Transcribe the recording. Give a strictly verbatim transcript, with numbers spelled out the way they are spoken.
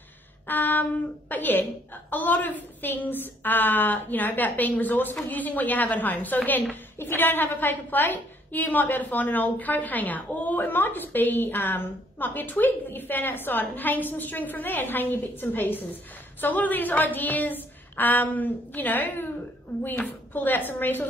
Um, but yeah, a lot of things are, you know, about being resourceful, using what you have at home. So again, if you don't have a paper plate, you might be able to find an old coat hanger, or it might just be, um, might be a twig that you found outside, and hang some string from there and hang your bits and pieces. So a lot of these ideas, um, you know, we've pulled out some resources.